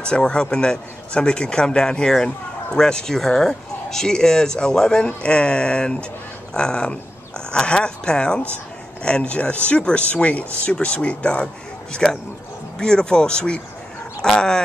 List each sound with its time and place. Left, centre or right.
0.0 s speech: centre